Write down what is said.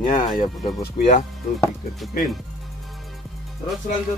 Ya udah bosku ya, tuh digergepin. Terus lanjut.